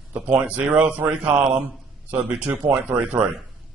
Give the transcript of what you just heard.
The 0.03 column, so it'd be 2.33.